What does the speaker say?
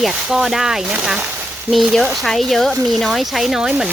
ยดก็ได้นะคะ มีเยอะใช้เยอะมีน้อยใช้น้อยเหมือน